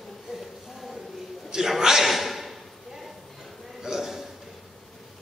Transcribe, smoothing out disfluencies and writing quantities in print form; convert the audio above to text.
Si la hay. ¿Verdad?